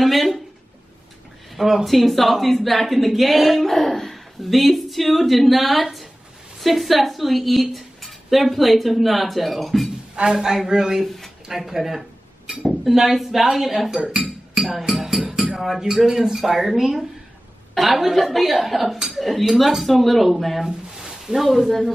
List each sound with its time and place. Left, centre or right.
0.0 s a woman's voice: centre
1.5 s a sound: centre
1.9 s a woman's voice: centre
4.4 s a woman's voice: centre
10.1 s speech: right
11.4 s speech: centre
16.4 s a woman's voice: centre
20.6 s a sound: centre
21.5 s a woman's voice: centre